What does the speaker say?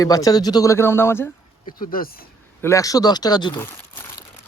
এই বাচ্চাদের জুতোগুলো কিরকম দাম আছে? 110। এগুলো 110 টাকার জুতো।